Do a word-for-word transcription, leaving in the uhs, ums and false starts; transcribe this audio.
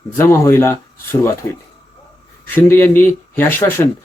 जमा व्हायला सुरुवात होईल. शिंदे यांनी हे आश्वासन.